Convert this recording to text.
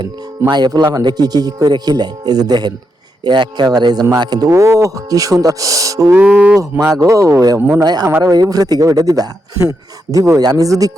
মায়ে পোলা কি কি কি করে খিলায়, এই যে দেখেন একেবারে এই যে মা কিন্তু ও কি সুন্দর, ও মা গো, মনে হয় আমার ওই উপরে থেকে ওইটা দিবা, দিবই আমি যদি।